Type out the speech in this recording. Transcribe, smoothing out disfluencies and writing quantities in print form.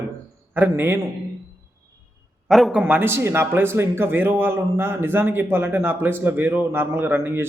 అరే నేను, అరే ఒక మనిషి నా ప్లేస్లో ఇంకా వేరే వాళ్ళు ఉన్నా, నిజానికి చెప్పాలంటే నా ప్లేస్లో వేరే నార్మల్గా రన్నింగ్ చేసే.